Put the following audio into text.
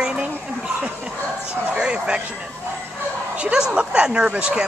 Training. She's very affectionate. She doesn't look that nervous, Kevin.